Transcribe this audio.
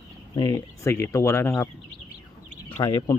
นี่สี่ตัวแล้วนะครับ ไข่ผม